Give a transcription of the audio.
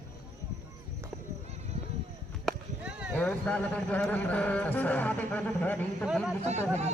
इस बार लपेट दिया है, तो वहाँ पे मौजूद है नहीं, तो गेंद निश्चित तौर से।